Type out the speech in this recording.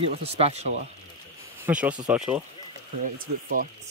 It with a spatula. Show us the spatula. Yeah, it's a bit fucked.